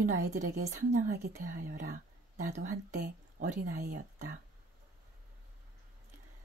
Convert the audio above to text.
아이들에게 상냥하게 대하여라. 나도 한때 어린아이였다.